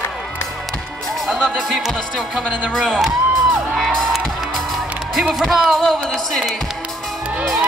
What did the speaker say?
I love that people are still coming in the room. People from all over the city.